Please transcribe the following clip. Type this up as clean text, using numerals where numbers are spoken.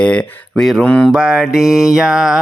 விரும்படியா.